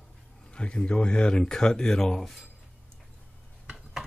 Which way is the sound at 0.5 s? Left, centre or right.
Left.